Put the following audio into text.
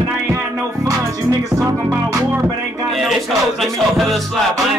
I ain't had no funds. You niggas talking about war, but ain't got no guns. This whole hella slap. I ain't